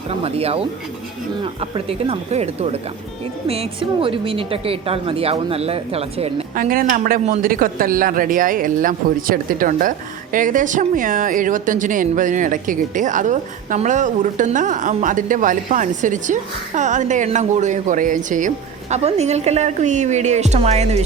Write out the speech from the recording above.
മതിയാവും. അപ്പോഴത്തേക്ക് നമുക്ക് എടുത്തു കൊടുക്കാം. ഇത് മാക്സിമം 1 മിനിറ്റൊക്കെ ഇട്ടാൽ മതിയാവും, നല്ല തിളച്ച എണ്ണ. അങ്ങനെ നമ്മുടെ മുന്തിരി കൊത്തെല്ലാം റെഡിയായി, എല്ലാം പൊരിച്ചെടുത്തിട്ടുണ്ട്. ഏകദേശം 75-നും 80-നും ഇടയ്ക്ക് കിട്ടി. അത് നമ്മൾ ഉരുട്ടുന്ന അതിന്റെ വലിപ്പം അനുസരിച്ച് അതിന്റെ എണ്ണം കൂടുകയും കുറയുകയും ചെയ്യും. അപ്പോൾ നിങ്ങൾക്കെല്ലാവർക്കും ഈ വീഡിയോ ഇഷ്ടമായെന്ന്.